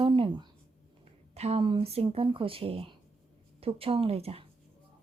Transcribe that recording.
1ทำ single crochet ทุกช่องเลยจ้ะ